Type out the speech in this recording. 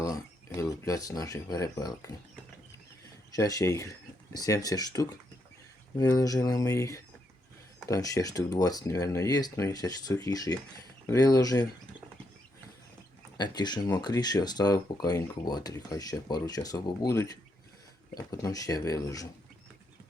Вилупляться наші перепелки. Зараз я їх 70 штук виложили ми їх. Там ще штук 20, мабуть, є, но я ще сухіші виложив. А ті, що мокріші, оставив поки в інкубаторі. Хай ще пару часов побудуть, а потім ще виложу.